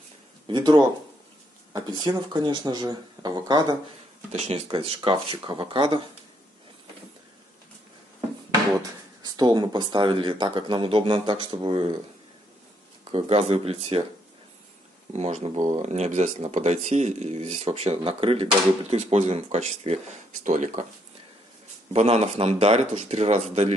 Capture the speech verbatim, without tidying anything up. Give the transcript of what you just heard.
Ведро апельсинов, конечно же, авокадо, точнее сказать, шкафчик авокадо. Вот. Стол мы поставили так, как нам удобно, так, чтобы к газовой плите можно было не обязательно подойти. И здесь вообще накрыли, газовую плиту используем в качестве столика. Бананов нам дарят, уже три раза дали.